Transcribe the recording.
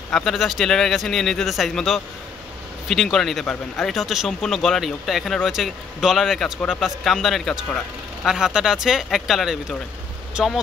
আপনারা জাস্ট টেলারের কাছে নিয়ে নিজেদের সাইজ মতো ফিটিং করে নিতে পারবেন। আর এটা হচ্ছে সম্পূর্ণ গলার ইয়োকটা, এখানে রয়েছে ডলারের কাজ করা প্লাস কামদানের কাজ করা। আর হাতাটা আছে এক কালারের ভিতরে।